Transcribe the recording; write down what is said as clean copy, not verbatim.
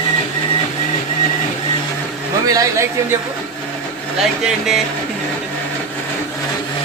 Mummy, like చేయండి చెప్పు, like చేయండి.